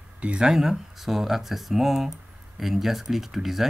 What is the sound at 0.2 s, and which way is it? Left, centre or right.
Speech, right.